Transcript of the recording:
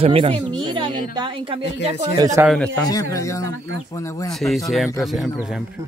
Se miran. Se miran, en cambio él ya conoce Él sabe dónde están. Siempre Dios nos pone buenas personas. Sí, siempre, siempre, siempre.